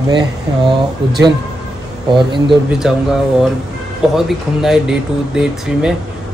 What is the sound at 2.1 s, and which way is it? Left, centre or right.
Speech, centre.